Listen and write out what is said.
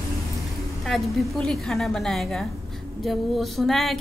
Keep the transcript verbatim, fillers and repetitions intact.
आज विपुल ही खाना बनाएगा। जब वो सुना है।